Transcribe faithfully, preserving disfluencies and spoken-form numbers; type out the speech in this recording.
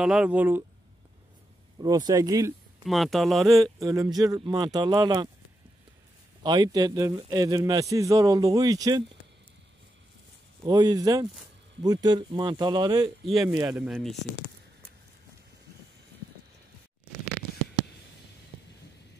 Rosegil mantarları ölümcül mantarlarla ayırt edilmesi zor olduğu için o yüzden bu tür mantarları yemeyelim en iyisi.